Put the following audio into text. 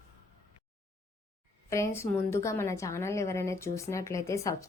Friends, ముందుగా మన channel ఎవరైనా చూసినట్లయితే.